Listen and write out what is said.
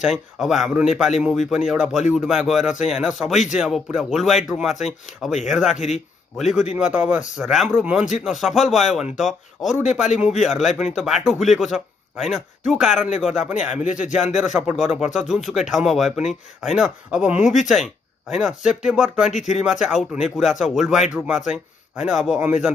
चाहिँ अब हाम्रो नेपाली मुभी पनि एउटा बलिउडमा गएर चाहिँ हैन सबै चाहिँ अब पुरा वर्ल्ड वाइड रूपमा चाहिँ अब हेर्दाखेरि भोलिको दिनमा त अब राम्रो मन जित्न सफल भयो भने त अरू नेपाली मुभीहरूलाई पनि त बाटो खुलेको छ हैन। त्यो कारणले गर्दा पनि हामीले चाहिँ ज्यान दिएर सपोर्ट गर्नुपर्छ जुनसुकै ठाउँमा भए पनि हैन। अब मुभी चाहिँ हैन सेप्टेम्बर 23 मा चाहिँ आउट हुने कुरा छ वर्ल्ड वाइड रूपमा चाहिँ हैन। अब अमेजन।